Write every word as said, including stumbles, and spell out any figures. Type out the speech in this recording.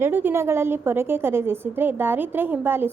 ಎರಡು ದಿನಗಳಲ್ಲಿ ಪೊರಕೆ ಖರೀದಿಸಿದ್ರೆ ದಾರಿದ್ರ್ಯ ಹಿಂಬಾಲಿಸುತ್ತೆ.